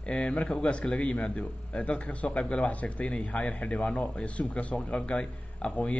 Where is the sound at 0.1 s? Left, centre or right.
Left.